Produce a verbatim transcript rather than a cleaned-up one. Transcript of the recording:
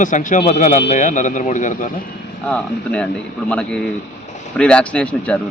సంక్షేమ పథకాలు అందాయా నరేంద్ర మోడీ గారి ద్వారా? ఆ, అందుతున్నాయండి. ఇప్పుడు మనకి ఫ్రీ వ్యాక్సినేషన్ ఇచ్చారు.